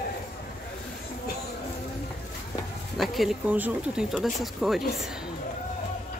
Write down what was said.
Naquele conjunto tem todas essas cores.